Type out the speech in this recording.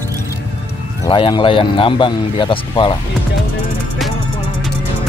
Layang-layang ngambang di atas kepala.